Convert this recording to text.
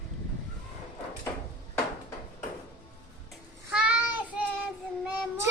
Hi friends, మేము.